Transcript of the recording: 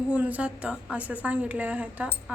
होऊन जातं असं सांगितले आहे. तर.